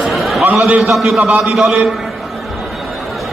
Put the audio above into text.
বাংলাদেশ জাতীয়তাবাদী দলের।